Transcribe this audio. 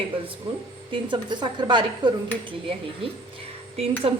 Tablespoon 3 चमचे साखर बारीक करून घेतलेली आहे ही. 3 चमचे.